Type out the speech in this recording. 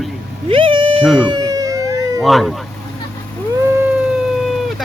Two, one.